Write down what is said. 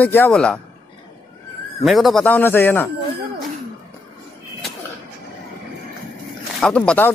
क्या बोला? मेरे को तो पता होना चाहिए ना। आप तो बताओ।